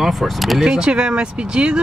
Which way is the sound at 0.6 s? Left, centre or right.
Centre.